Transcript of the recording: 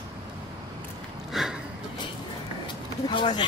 How was it?